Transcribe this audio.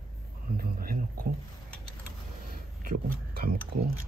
어느 정도 해놓고 조금 감고.